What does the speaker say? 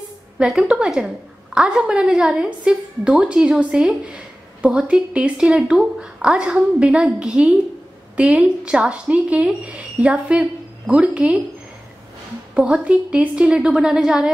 Welcome to my channel. आज हम बनाने जा रहे हैं सिर्फ दो चीज़ों से बहुत ही टेस्टी लड्डू। आज हम बिना घी, तेल, चाशनी के या फिर गुड़ के बहुत ही टेस्टी लड्डू बनाने जा रहे हैं।